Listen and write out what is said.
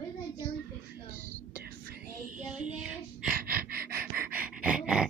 Where did that jellyfish go? Stephanie. Hey, jellyfish.